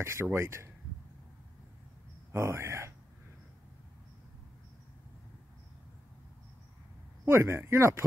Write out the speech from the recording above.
Extra weight. Oh, yeah. Wait a minute. You're not